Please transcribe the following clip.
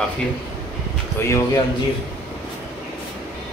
काफ़ी है। तो ये हो गया अंजीर।